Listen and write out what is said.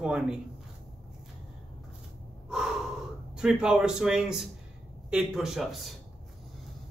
20. 3 power swings, 8 push-ups.